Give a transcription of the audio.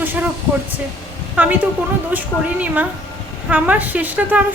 দোষারোপ করছে। আমি তো কোনো দোষ করিনি মা, আমার শেষটা তো আরো।